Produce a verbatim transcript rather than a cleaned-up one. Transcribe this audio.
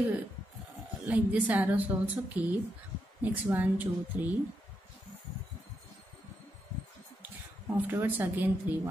Like this arrows also keep. Next one, two, three. Afterwards again three.